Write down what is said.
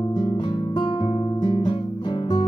(no speech)